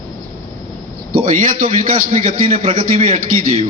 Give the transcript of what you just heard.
તો અહીંયા તો વિકાસની ગતિને પ્રગતિ બી અટકી ગયું.